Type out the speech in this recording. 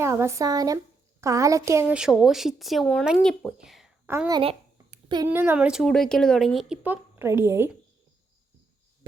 അവസാനം കാലൊക്കെ അങ്ങ് ശോഷിച്ച് ഉണങ്ങിപ്പോയി. അങ്ങനെ പിന്നെ നമ്മൾ ചൂട് വയ്ക്കൽ തുടങ്ങി. ഇപ്പം റെഡിയായി.